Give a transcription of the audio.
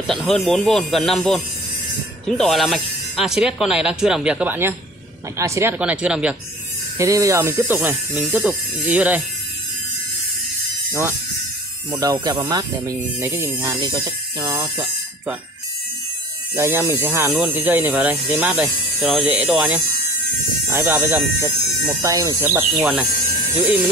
Tận hơn 4V, gần 5V. Chứng tỏ là mạch ACS con này đang chưa làm việc các bạn nhé. Mạch ACS con này chưa làm việc. Thế thì bây giờ mình tiếp tục này, mình tiếp tục gì vào đây. Đúng không ạ? Một đầu kẹp vào mát để mình lấy cái gì mình hàn đi cho chắc cho nó chuẩn. Đây nha, mình sẽ hàn luôn cái dây này vào đây, dây mát đây cho nó dễ đo nhé. Đấy, và bây giờ mình sẽ một tay mình sẽ bật nguồn này, giữ im.